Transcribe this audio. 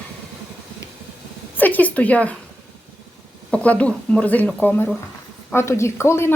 Це тісто я покладу в морозильну камеру, а тоді, коли